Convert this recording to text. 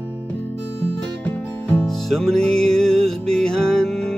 So many years behind.